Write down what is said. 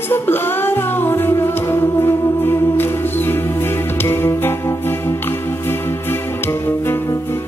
Blood on a rose.